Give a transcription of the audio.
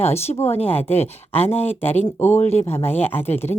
시브온의 아들 아나의 딸인 오홀리바마의 아들들은.